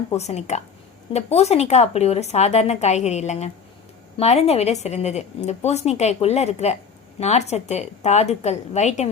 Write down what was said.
பூசணிக்காய். இந்த பூசணிக்காய் அப்படி ஒரு சாதாரண காய்கறி இல்லைங்க, மருந்தை விட சிறந்தது. இந்த பூசணிக்காய்க்குள்ளே இருக்கிற நார்ச்சத்து, தாதுக்கள், வைட்டமின்.